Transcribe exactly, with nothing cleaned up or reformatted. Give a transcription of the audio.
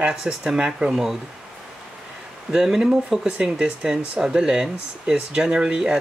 Access the macro mode. The minimum focusing distance of the lens is generally at